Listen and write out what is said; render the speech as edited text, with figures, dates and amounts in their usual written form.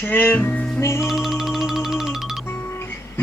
To me.